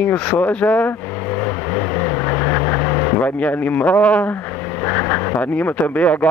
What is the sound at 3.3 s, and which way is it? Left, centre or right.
Speech, left.